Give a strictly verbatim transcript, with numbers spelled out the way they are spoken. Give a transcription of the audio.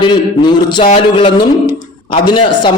നീർച്ചാലുകളെന്നും അതിന്.